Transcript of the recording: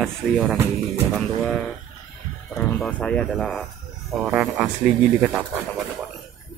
Asli orang Gili. Orang tua saya adalah orang asli Gili Ketapang, teman-teman.